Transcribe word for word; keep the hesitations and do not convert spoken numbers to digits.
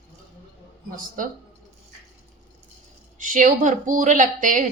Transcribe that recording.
मस्त शेव भरपूर लागते.